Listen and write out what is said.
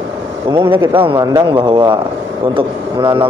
Umumnya kita memandang bahwa untuk menanam